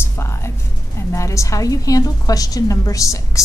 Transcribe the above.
5. And that is how you handle question number 6.